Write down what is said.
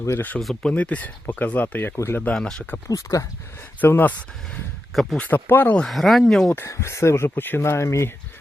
Вирішив зупинитись, показати, як виглядає наша капустка. Це у нас капуста Парл, рання, от все вже починаємо її.